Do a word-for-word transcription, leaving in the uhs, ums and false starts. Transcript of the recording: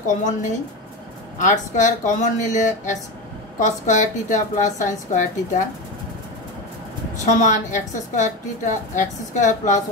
Common নেই। আর square common নিলে x cos square theta plus sine square theta সমান x square theta x square plus.